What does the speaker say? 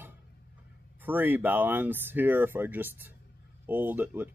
Pre-balance here if I just hold it with